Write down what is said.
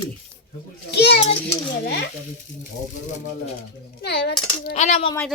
কি আবার কি বলে? না, এবার কি বলে? না মামা।